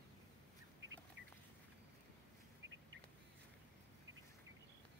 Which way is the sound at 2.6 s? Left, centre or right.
Right.